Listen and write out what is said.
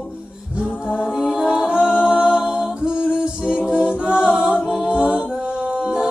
二人なら苦しくないかな。